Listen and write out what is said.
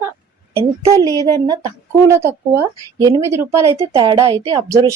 ఎంత లేదన్నా తక్కువలో తక్కువ 8 రూపాయలు అయితే తేడా అయితే అబ్జర్వ్.